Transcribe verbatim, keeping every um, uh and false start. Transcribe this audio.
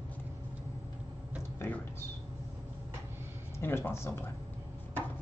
Vagaries. In response to own play.